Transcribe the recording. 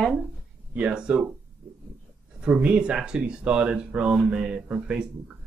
Yeah, so for me, it's actually started from Facebook.